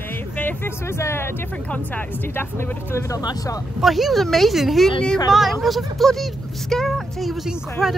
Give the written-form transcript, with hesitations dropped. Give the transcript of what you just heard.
If this was a different context, he definitely would have delivered on that shot. But he was amazing. Who knew Martin was a bloody scare actor? He was incredible.